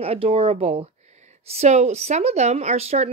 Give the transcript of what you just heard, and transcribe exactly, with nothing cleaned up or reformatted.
Adorable. So some of them are starting